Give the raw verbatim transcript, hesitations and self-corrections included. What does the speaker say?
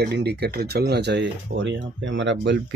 Indicator चलना चाहिए। और यहाँ पे हमारा बल्ब।